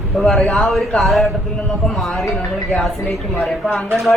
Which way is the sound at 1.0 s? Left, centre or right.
Centre.